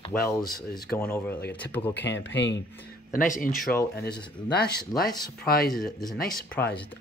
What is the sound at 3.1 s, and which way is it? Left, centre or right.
Speech, left.